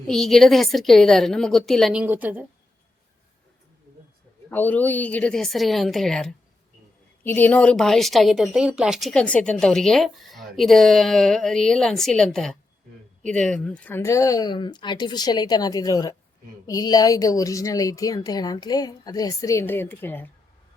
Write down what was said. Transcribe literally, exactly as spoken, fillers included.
ಈ ಗಿಡದ ಹೆಸರು ಕೇಳಿದಾರೆ, ನಮಗೆ ಗೊತ್ತಿಲ್ಲ, ನಿಂಗೆ ಗೊತ್ತದ? ಅವರು ಈ ಗಿಡದ ಹೆಸರು ಏನಂತ ಹೇಳ್ಯಾರ. ಇದೇನೋ ಅವ್ರಿಗೆ ಭಾಳ ಇಷ್ಟ ಆಗೈತೆ ಅಂತ. ಇದು ಪ್ಲಾಸ್ಟಿಕ್ ಅನ್ಸೈತೆ ಅಂತ ಅವರಿಗೆ, ಇದು ರಿಯಲ್ ಅನ್ಸಿಲ್ಲ ಅಂತ. ಇದು ಅಂದ್ರೆ ಆರ್ಟಿಫಿಷಿಯಲ್ ಐತೆ ಅನ್ನತ್ತಿದ್ರು ಅವ್ರು. ಇಲ್ಲ, ಇದು ಒರಿಜಿನಲ್ ಐತಿ ಅಂತ ಹೇಳಂತಲೇ ಅದ್ರ ಹೆಸರು ಏನ್ರಿ ಅಂತ ಕೇಳ್ಯಾರ.